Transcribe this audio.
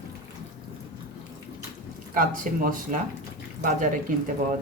কাচ্চির মশলা বাজারে কিনতে পাওয়া।